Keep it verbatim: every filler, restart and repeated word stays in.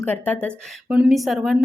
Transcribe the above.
करतातच. म्हणून मी सर्वांना.